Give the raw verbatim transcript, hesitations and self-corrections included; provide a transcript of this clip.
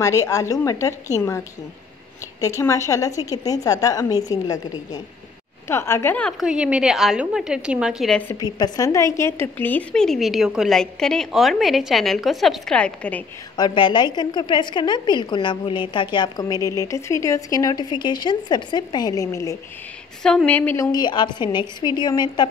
हमारे आलू मटर कीमा की। देखें माशाल्लाह से कितने ज़्यादा अमेजिंग लग रही है। तो अगर आपको ये मेरे आलू मटर कीमा की रेसिपी पसंद आई है तो प्लीज़ मेरी वीडियो को लाइक करें और मेरे चैनल को सब्सक्राइब करें और बेल आइकन को प्रेस करना बिल्कुल ना भूलें ताकि आपको मेरे लेटेस्ट वीडियोस की नोटिफिकेशन सबसे पहले मिले। सो मैं मिलूँगी आपसे नेक्स्ट वीडियो में, तब।